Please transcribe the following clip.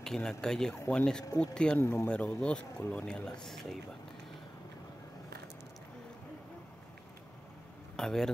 Aquí en la calle Juan Escutia, número 2, Colonia La Ceiba. A ver.